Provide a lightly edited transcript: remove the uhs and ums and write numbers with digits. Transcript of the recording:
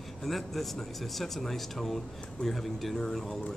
And that's nice. It sets a nice tone when you're having dinner and all the rest.